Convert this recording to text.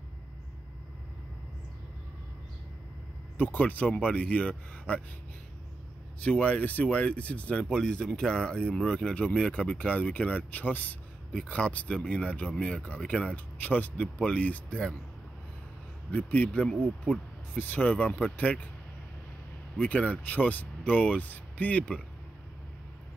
To cut somebody hair. Right. See why citizen police dem can't work inna Jamaica, because we cannot trust the cops dem inna Jamaica. We cannot trust the police dem. The people dem who put fi serve and protect, we cannot trust those people.